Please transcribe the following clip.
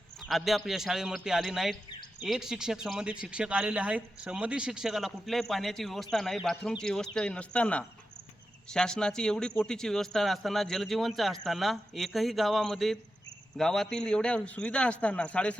अद्याप या शाळेमध्ये आले नाहीत. एक शिक्षक, संबंधित शिक्षक आलेले आहेत. संबंधित शिक्षकाला कुठल्याही पाण्याची व्यवस्था नाही, बाथरूमची व्यवस्था नसताना, शासनाची एवढी कोटीची व्यवस्था असताना, जलजीवनचा असताना, एकही गावामध्ये गावातील एवढ्या सुविधा असताना साडे